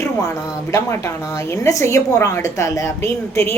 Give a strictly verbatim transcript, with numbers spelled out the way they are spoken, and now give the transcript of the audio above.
விட்டுருவானா, விடமாட்டானா, என்ன செய்ய போகிறான் அடுத்தால அப்படின்னு தெரிய.